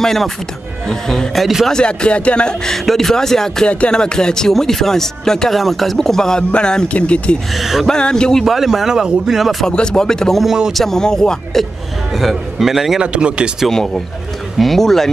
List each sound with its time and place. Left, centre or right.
0.0 s a man's voice: centre
1.7 s speech: centre
7.5 s a man's voice: centre
7.9 s speech: centre
8.5 s a man's voice: centre
9.7 s speech: centre
10.4 s speech: centre
10.7 s speech: centre
12.1 s a man's voice: centre
13.0 s speech: right
13.7 s speech: centre